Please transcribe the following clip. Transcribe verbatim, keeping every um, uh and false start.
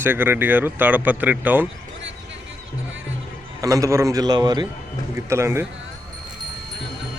శేఖర్ రెడ్డి గారు, తాడపత్రి టౌన్, అనంతపురం జిల్లా వారి గిత్తలండి.